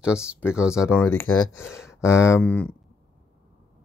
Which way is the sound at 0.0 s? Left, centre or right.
Centre.